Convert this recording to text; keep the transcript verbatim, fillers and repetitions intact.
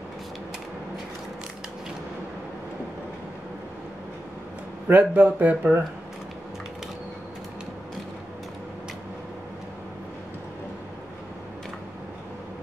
Red bell pepper.